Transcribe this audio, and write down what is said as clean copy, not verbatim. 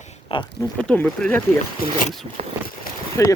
А, ну потім ви прийдете, я потім занесу. Ще є.